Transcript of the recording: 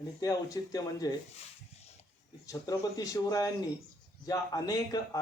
आणि ते औचित्य म्हणजे छत्रपती शिवरायांनी ज्या अनेक